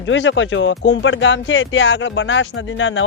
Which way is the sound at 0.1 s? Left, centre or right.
Left.